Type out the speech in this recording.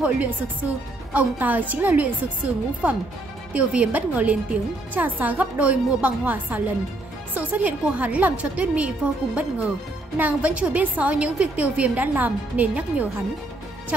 Hội luyện dược sư, ông ta chính là luyện dược sư ngũ phẩm. Tiêu Viêm bất ngờ lên tiếng, trả giá gấp đôi mua băng hỏa xà lần. Sự xuất hiện của hắn làm cho Tuyết Mị vô cùng bất ngờ, nàng vẫn chưa biết rõ những việc Tiêu Viêm đã làm nên nhắc nhở hắn.